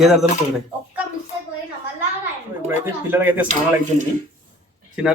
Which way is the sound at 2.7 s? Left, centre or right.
Centre.